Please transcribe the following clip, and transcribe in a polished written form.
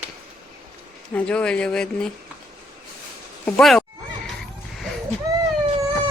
હા, જોવે લ્યો વેદની. ઉભો.